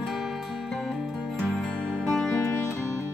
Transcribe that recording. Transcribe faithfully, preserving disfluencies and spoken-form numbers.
(no speech)